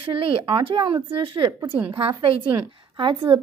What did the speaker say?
吃力，而这样的姿势不仅他费劲，孩子。